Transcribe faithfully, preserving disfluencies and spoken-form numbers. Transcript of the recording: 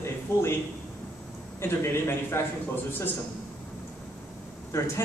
A fully integrated manufacturing closed-loop system. There are ten